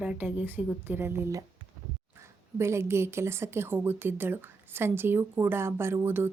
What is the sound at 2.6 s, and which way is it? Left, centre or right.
A woman's voice, right.